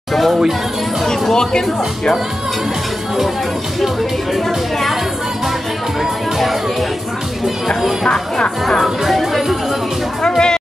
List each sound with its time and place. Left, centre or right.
0.1 s music: centre
1.3 s speech: left
8.8 s music: centre
10.2 s music: left